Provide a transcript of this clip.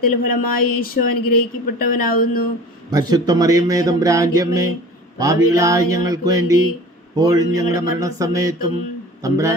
ഫലമായി ഈശോ അനുഗ്രഹിക്കപ്പെട്ടവനാവുന്നു. പരിശുദ്ധ മറിയമ്മേ തമ്പുരാന്റെ അമ്മേ, പാപികളായ ഞങ്ങൾക്ക് വേണ്ടി ഇപ്പോഴും ഞങ്ങളുടെ മരണസമയത്തും തമ്പുരാൻ.